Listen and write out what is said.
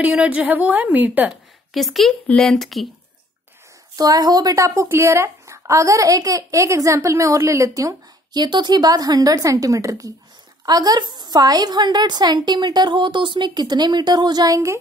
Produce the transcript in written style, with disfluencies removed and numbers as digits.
Unit जो है वो है मीटर, किसकी, लेंथ की। तो I hope बेटा आपको क्लियर है। अगर एक एग्जाम्पल मैं और ले लेती हूँ, ये तो थी बात 100 सेंटीमीटर की। अगर 500 सेंटीमीटर हो तो उसमें कितने मीटर हो जाएंगे?